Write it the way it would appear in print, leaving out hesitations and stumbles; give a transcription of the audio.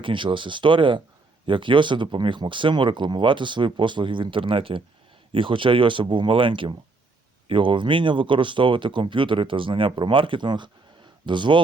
Закінчилась історія, як Йося допоміг Максиму рекламувати свої послуги в інтернеті, і хоча Йося був маленьким, його вміння використовувати комп'ютери та знання про маркетинг дозволили.